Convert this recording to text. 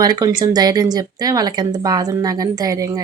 మరి కొంచెం ధైర్యం చెప్తే వాళ్ళకి ఎంత బాధ ఉన్నా కానీ ధైర్యంగా.